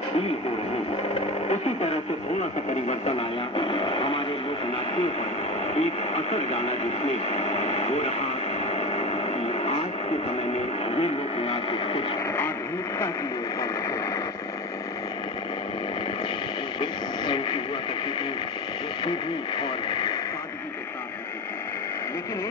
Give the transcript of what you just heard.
हो रहे हैं। उसी तरह से थोड़ा सा परिवर्तन आया, हमारे लोक नाट्यों पर एक असर डाला, जिसने वो रहा कि आज के समय में ये लोक नाट्य कुछ आधुनिकता की ओर बढ़ रहे हैं। जो वेशभूषा उनकी हुआ करती थी वो सीधी और सादगी के साथ होती थी, लेकिन।